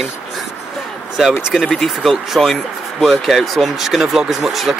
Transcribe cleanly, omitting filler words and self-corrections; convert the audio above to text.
So it's going to be difficult to try and work out, so I'm just going to vlog as much as I